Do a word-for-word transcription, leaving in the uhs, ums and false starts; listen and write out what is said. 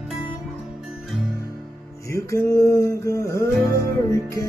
You can look a hurricane.